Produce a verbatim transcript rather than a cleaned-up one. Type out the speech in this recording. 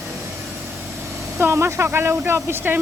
তো আমার সকালে উঠে অফিস টাইম।